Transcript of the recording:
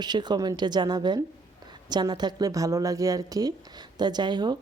অবশ্যই কমেন্টে জানাবেন, জানা থাকলে ভালো লাগে আর কি। তা যাই হোক।